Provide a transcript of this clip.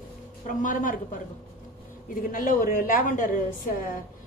பிரமாதமாக இருக்கு பாருங்க. இதுக்கு நல்ல ஒரு லாவெண்டர்.